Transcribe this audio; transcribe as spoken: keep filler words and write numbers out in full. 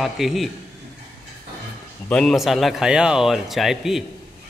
आते ही बन मसाला खाया और चाय पी।